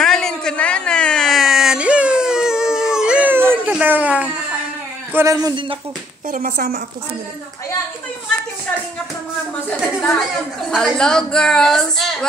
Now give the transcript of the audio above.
Marlene Cunanan. Yay! Yay! Dalawa. Kunan mo din ako para masama ako sa Ayan, ito yung ating kalingap ng mga magaganda. Hello, girls!